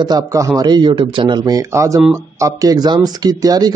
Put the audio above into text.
आपका हमारे YouTube channel में। आज हम आपके एग्जाम्स की तैयारी।